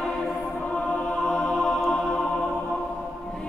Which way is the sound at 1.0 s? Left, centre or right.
Centre.